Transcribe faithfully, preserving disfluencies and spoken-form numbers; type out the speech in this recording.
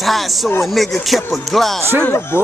Hot, so a nigga kept a glide. Sugar boy.